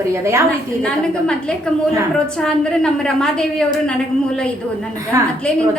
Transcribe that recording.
ಅದ ಯಾವ ರೀತಿ ಇದೆ? ನನಗ ಮೊದ್ಲೇಕ ಮೂಲ ಪ್ರೋತ್ಸಾಹ ಅಂದ್ರೆ ನಮ್ಮ ರಮಾದೇವಿ ಅವರು ನನಗ ಮೂಲ ಇದು. ನನಗ ಮೊದ್ಲೇನಿಂದ.